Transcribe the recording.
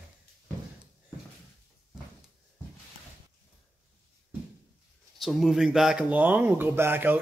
So moving back along, we'll go back out